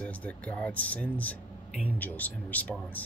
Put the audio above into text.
Says that God sends angels in response.